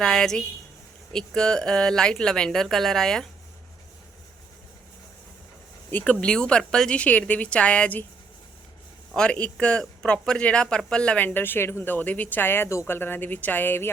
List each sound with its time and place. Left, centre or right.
0.0 s a woman's voice: centre
5.9 s speech: centre
9.1 s a woman's voice: centre